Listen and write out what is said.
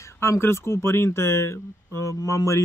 Am crescut părinte, m-am mărit.